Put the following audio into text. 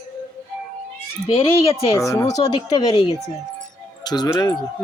বেরিয়ে গেছে। হবে না। সুচ ওদিক থেকে বেরিয়ে গেছে। সুচ বেরোয় গেছে।